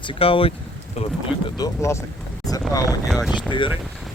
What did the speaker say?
Цікавить, телефонуйте до власника. Це Audi A4.